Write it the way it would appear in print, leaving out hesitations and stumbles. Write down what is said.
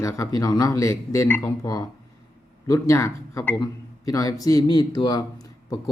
แหละครับพี่น้องเนาะเลขเด่นของพอ หลุดยากครับผมพี่น้อง FC มีตัวประกบ